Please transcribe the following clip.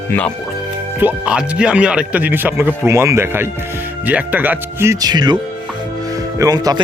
না পড়ে। তো আজকে আমি আরেকটা জিনিস আপনাকে প্রমাণ দেখাই যে একটা গাছ কি ছিল এবং তাতে।